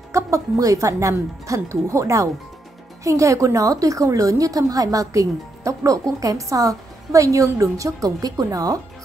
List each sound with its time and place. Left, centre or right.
0.1 s a woman's voice: right